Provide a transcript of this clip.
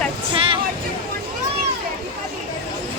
হ্যাঁ।